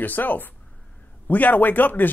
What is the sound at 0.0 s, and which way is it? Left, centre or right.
Speech, left.